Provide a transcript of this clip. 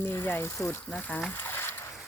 มีใหญ่สุดนะคะ